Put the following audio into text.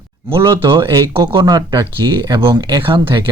মূলত এই কোকোনাটটা কি এবং এখান থেকে